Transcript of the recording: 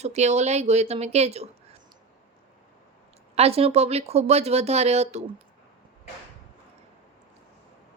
કેવો લાગ્યો એ તમે કહેજો. આજનું પબ્લિક ખૂબ જ વધારે હતું.